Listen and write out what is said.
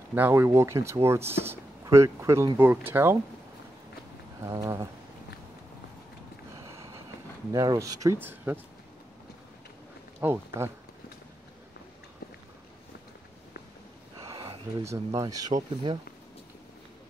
Now we're walking towards Quedlinburg town. Narrow street. Right? Oh, there is a nice shop in here.